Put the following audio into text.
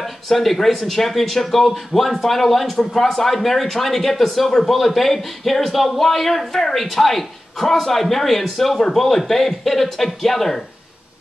Sunday Grace and Championship Gold. One final lunge from Cross-Eyed Mary trying to get the Silverbulletday Babe. Here's the wire, very tight. Cross-Eyed Mary and Silver Bullet Babe hit it together.